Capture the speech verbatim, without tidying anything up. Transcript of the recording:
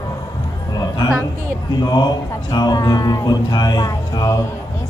ตลอดทั้งพี่น้องชาวอำเภอเมืองพลชัย ชาว S.